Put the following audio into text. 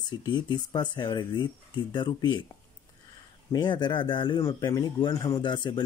සිටි 35 හැවිරිදි තිදරු පියෙක්. මේ අතර අද අලුයම පැමිණි ගුවන් හමුදා සෙබළෙකු.